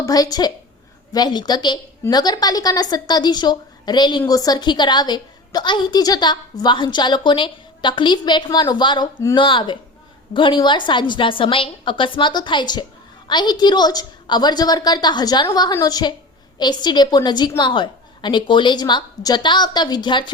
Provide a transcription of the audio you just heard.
ભય છે. વહેલી તકે નગરપાલિકાના સત્તાધીશો રેલિંગો સરખી કરાવે તો અહીંથી જતા વાહન ચાલકોને તકલીફ બેઠવાનો વારો ન આવે. ઘણીવાર સાંજના સમયે અકસ્માતો થાય છે. અહીંથી રોજ અવરજવર કરતા હજારો વાહનો છે. એસટી ડેપો નજીકમાં હોય અને કોલેજમાં જતા આવતા વિદ્યાર્થીઓ.